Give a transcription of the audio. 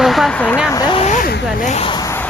บิ่งความสวยงามเด้อเพื่อนๆเด้อ